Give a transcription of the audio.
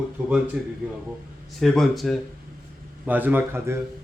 두 번째 리딩하고 세 번째 마지막 카드.